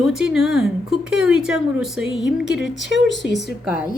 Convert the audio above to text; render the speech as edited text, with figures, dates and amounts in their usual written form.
조지는 국회의장으로서의 임기를 채울 수 있을까?